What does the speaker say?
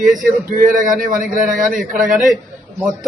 చేసిరు 2Aలో కానీ 1 అయినా కానీ ఎక్కడ కానీ మొత్తం.